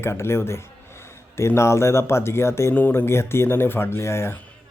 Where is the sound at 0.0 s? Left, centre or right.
Left.